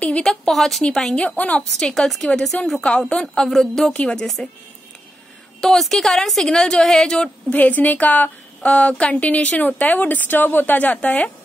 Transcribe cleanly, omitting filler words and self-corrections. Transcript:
TV तक पहुंच नहीं पाएंगे उन ऑब्स्टेकल्स की वजह से, उन रुकावटों, उन अवरोधों की वजह से। तो उसके कारण सिग्नल जो है, जो भेजने का कंटिन्यूशन होता है, वो डिस्टर्ब होता जाता है।